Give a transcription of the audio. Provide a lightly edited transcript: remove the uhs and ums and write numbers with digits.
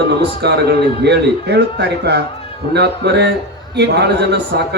ನಮಸ್ಕಾರಗಳನ್ನ ಹೇಳಿ ಹೇಳುತ್ತಾರಿಪ್ಪ. ಪುಣ್ಯಾತ್ಮರೇ, ಬಹಳ ಜನ ಸಾಕ.